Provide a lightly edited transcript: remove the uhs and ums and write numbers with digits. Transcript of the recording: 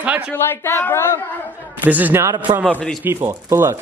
Touch her like that, bro. This is not a promo for these people. But look,